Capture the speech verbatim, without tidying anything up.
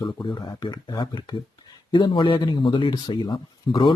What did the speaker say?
சொல்லக்கூடிய ஒரு app app இருக்குது. இதன் வழியாக நீங்கள் முதலீடு செய்யலாம். க்ரோ.